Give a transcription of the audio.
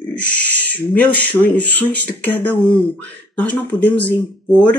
Os meus sonhos, os sonhos de cada um. Nós não podemos impor.